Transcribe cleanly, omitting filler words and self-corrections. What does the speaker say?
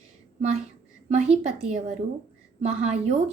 ಮಹಿಪತಿಯವರು ಮಹಾಯೋಗಿ.